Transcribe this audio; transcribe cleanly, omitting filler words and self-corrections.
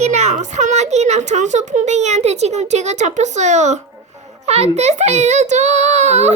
사마귀랑 장수풍뎅이한테 지금 제가 잡혔어요. 안돼, 살려줘.